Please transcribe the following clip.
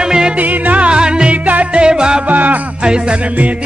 में दीना नहीं काटे बाबा, अइसन में।